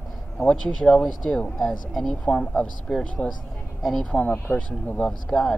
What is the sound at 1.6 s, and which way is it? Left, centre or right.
Speech, centre.